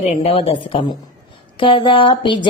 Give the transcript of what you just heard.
రెండవ దశకము. కదాపి.